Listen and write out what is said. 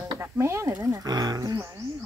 Đập mé này nữa nè. Nhưng mà.